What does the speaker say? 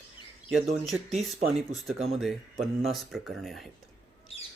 या 230 पानी पुस्तकामध्ये 50 प्रकरणे आहेत.